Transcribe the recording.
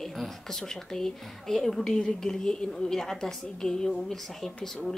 Kasoo shaqeeyey ayaa igu dhiirigeliyey in uu idaacaddaas igeeyo oo wiil saaxiibkiisa uu.